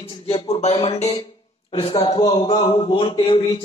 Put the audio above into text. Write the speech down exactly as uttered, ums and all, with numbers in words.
Jaipur by Monday, और इसका अथवा होगा who won't have reach.